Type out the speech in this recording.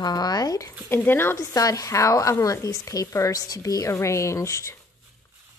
And then I'll decide how I want these papers to be arranged.